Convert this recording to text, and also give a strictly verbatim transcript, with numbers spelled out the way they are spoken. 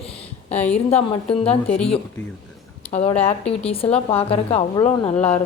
இருந்தால் மட்டும்தான் தெரியும். அதோட ஆக்டிவிட்டீஸ் எல்லாம் பார்க்குறக்கு அவ்வளோ நல்லா.